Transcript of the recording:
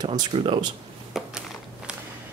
to unscrew those.